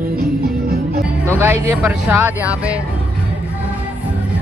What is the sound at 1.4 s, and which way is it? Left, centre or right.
Speech, centre.